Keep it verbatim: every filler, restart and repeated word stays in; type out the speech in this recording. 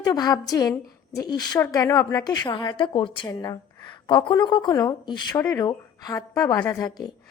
তো ভাবছেন যে ঈশ্বর কেন আপনাকে সহায়তা করছেন না। কখনো কখনো ঈশ্বরেরও হাত পা বাঁধা থাকে।